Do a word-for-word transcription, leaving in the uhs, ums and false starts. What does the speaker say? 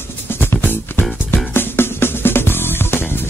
(no speech)